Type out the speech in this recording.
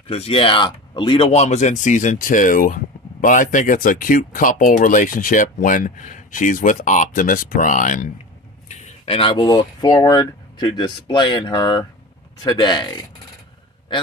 Because, yeah, Elita-1 was in Season 2, but I think it's a cute couple relationship when she's with Optimus Prime. And I will look forward to displaying her today. And